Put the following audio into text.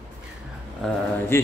Здесь.